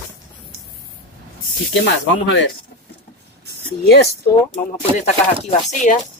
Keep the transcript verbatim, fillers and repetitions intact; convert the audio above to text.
¿Y qué más? Vamos a ver. Y esto, vamos a poner esta caja aquí vacía.